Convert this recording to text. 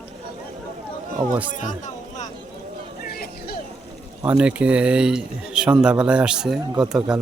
অবস্থা। অনেকে এই সন্ধ্যাবেলায় আসছে গতকাল।